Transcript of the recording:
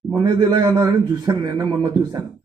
మొన్న ఏదో ఇలాగ అన్నారని చూశాను, నిన్న మొన్న చూశాను.